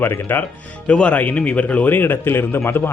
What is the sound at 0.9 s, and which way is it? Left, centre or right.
Speech, centre.